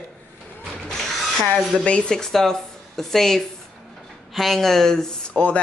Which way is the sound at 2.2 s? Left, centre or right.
Centre.